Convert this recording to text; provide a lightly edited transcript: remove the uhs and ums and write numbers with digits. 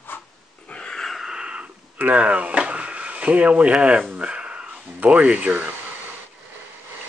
Now, here we have Voyager.